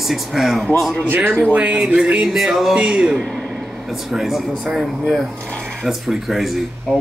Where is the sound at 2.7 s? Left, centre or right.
Centre.